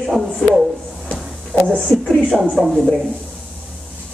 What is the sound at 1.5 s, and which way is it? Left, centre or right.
Speech, left.